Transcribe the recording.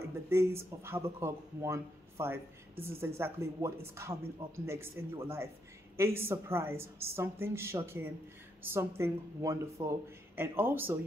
In the days of Habbakuk 1:5, this is exactly what is coming up next in your life. A surprise, something shocking, something wonderful. And also,